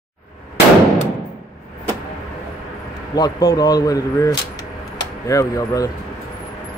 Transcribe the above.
Lock bolt all the way to the rear. There we go, brother.